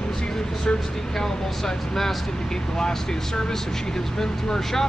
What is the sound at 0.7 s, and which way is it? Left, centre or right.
Speech, centre.